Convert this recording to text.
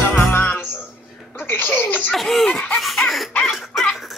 My mom's. Look at Kenny.